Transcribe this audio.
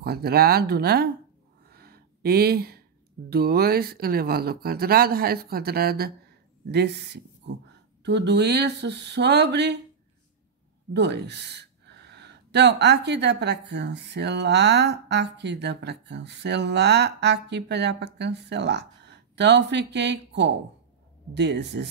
Quadrado, né? E 2 elevado ao quadrado, raiz quadrada de 5. Tudo isso sobre 2. Então, aqui dá para cancelar, aqui dá para cancelar, aqui dá para cancelar. Então, fiquei com 16.